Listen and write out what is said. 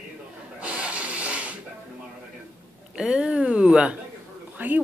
Ooh. Why are you